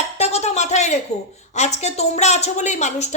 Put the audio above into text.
একটা কথা মাথায় রেখো, আজকে তোমরা আছো বলেই মানুষটা।